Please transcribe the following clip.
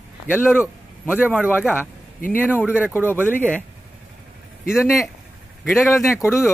ಎಲ್ಲರೂ ಮದುವೆ ಮಾಡುವಾಗ ಇನ್ನೇನೋ ಉಡುಗೊರೆ ಕೊಡುವ ಬದಲಿಗೆ ಇದನ್ನೇ ಗಿಡಗಳನ್ನೇ ಕೊಡುವುದು.